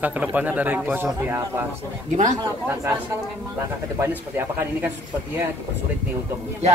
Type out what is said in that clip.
Langkah kedepannya dari kuasa Seperti apa? Gimana? Langkah kedepannya seperti apa? Kan ini kan sepertinya dipersulit nih untuk. Ya.